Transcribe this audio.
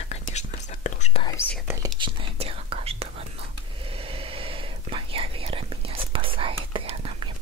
Конечно, заблуждаюсь, это личное дело каждого, но моя вера меня спасает, и она мне